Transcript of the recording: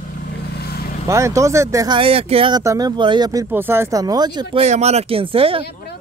Va, entonces deja a ella que haga también por ahí a pedir posada esta noche. Puede llamar a quien sea.